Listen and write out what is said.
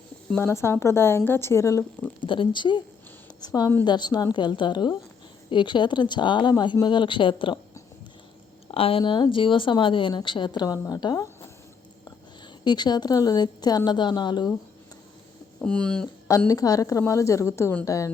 మన సాంప్రదాయంగా చీరలు ధరించి స్వామి దర్శనానికి వెళ్తారు. ఈ క్షేత్రం చాలా మహిమగల క్షేత్రం. ఆయన జీవ సమాధి అయిన క్షేత్రం అన్నమాట. ఈ క్షేత్రంలో నిత్య అన్నదానాలు, అన్ని కార్యక్రమాలు జరుగుతూ ఉంటాయండి.